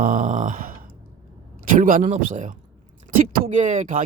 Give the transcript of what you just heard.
결과는 없어요. 틱톡에.